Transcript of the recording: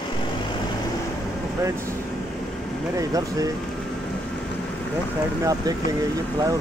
तो फ्रेंड्स, मेरे इधर से बैक साइड में आप देखेंगे ये फ्लाईओवर।